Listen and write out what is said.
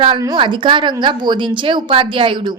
అధికారంగా బోధించే ఉపాధ్యాయుడు.